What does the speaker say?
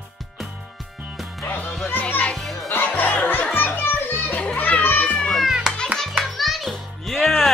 Wow, that was actually I got your money. Yeah.